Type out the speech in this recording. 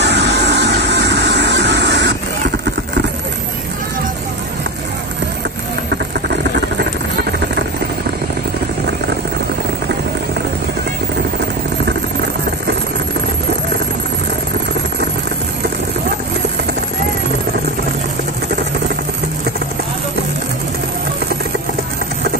(no speech)